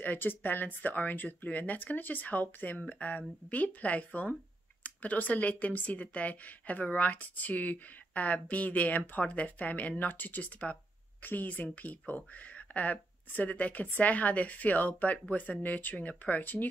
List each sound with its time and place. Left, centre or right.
0.0 s speech: left